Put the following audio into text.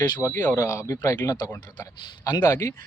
ವಿಶೇಷವಾಗಿ ಅವರ ಅಭಿಪ್ರಾಯಗಳನ್ನ ತಗೊಂಡಿರ್ತಾರೆ. ಹಂಗಾಗಿ.